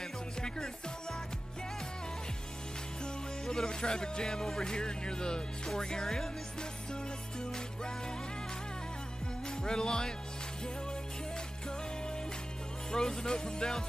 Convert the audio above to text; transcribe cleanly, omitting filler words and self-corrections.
To the speaker. A little bit of a traffic jam over here near the scoring area. Red Alliance throws a note from down.